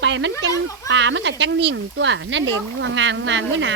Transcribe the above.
ไปมันจังป่ามันก็จังนิ่งตัวนั่นเด็กงางงางอยู่นะ